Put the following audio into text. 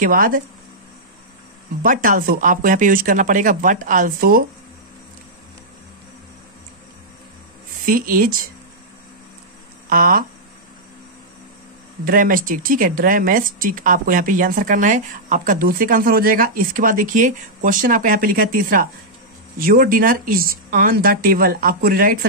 के बाद but also आपको यहाँ पे यूज करना पड़ेगा, but also she is a dramatic, ठीक है, ड्रामेस्टिक आपको यहाँ पे आंसर करना है, आपका दूसरे का आंसर हो जाएगा। इसके बाद देखिए क्वेश्चन आपका यहाँ पे लिखा है तीसरा, your dinner is on the table, आपको रिराइट।